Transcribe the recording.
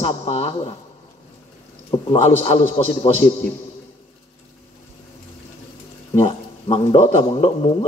Sampah urang. Nu alus-alus positif-positif. Nya, Mang Do tah Mang Do.